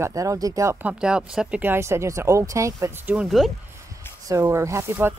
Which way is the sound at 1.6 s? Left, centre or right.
Right.